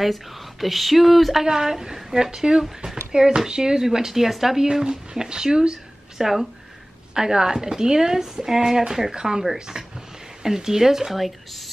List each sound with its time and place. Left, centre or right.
0.0 s speech: centre
1.4 s a woman's voice: centre
5.1 s speech: right
6.1 s speech: centre
10.4 s a woman's voice: centre